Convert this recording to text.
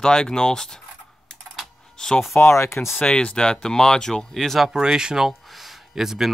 Diagnosed. So far I can say is that the module is operational. It's been